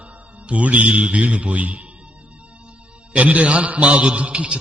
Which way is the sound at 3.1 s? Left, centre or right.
Right.